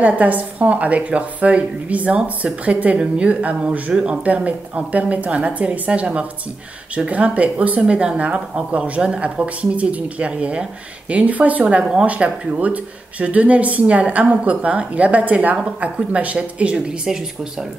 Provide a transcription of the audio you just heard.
Galatas francs avec leurs feuilles luisantes se prêtaient le mieux à mon jeu en permettant un atterrissage amorti. Je grimpais au sommet d'un arbre encore jeune à proximité d'une clairière et une fois sur la branche la plus haute, je donnais le signal à mon copain, il abattait l'arbre à coups de machette et je glissais jusqu'au sol.